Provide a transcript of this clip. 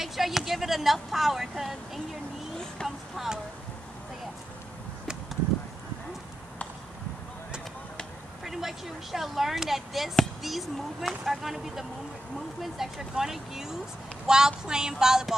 Make sure you give it enough power, because in your knees comes power. So yeah. Pretty much you shall learn that these movements are going to be the movements that you're going to use while playing volleyball.